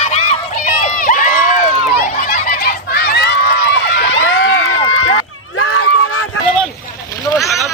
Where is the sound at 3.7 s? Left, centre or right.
Left.